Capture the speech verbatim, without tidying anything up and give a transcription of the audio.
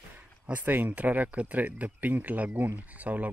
Asta e intrarea către The Pink Lagoon sau.